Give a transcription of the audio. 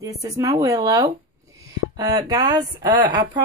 This is my willow. Guys, I